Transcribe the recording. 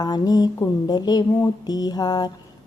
Kani कुंडले Motihar.